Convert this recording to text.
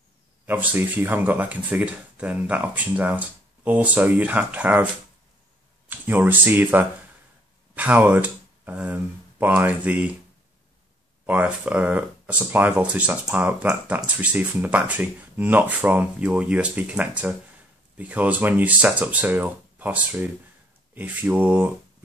Obviously, if you haven't got that configured, then that option's out. Also, you'd have to have your receiver powered by a supply voltage that's received from the battery, not from your USB connector, because when you set up serial Passthrough, if your